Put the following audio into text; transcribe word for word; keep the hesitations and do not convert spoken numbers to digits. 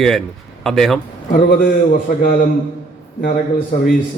അദ്ദേഹം. അറുപത് വർഷക്കാലം ഞാറക്കൽ സർവീസ്.